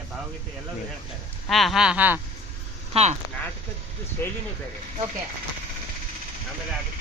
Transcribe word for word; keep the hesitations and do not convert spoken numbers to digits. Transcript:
ಭಾವಗೀತೆ ಎಲ್ಲರೂ ಹೇಳ್ತಾರೆ. ಹಾಂ ಹಾಂ ಹಾಂ ಹಾಂ ನಾಟಕದ ಶೈಲಿನೇ ಬೇರೆ. ಓಕೆ. ಆಮೇಲೆ ಅದಕ್ಕೆ.